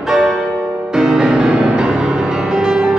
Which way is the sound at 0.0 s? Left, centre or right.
Centre.